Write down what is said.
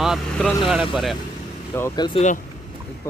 മാത്രം എന്ന് വേണേൽ പറയാം. ലോക്കൽസ് ഇതാ.